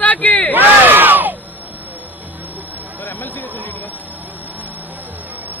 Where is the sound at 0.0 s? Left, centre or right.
Left.